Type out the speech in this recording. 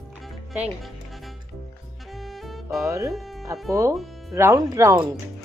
Thank you. और आपको round round.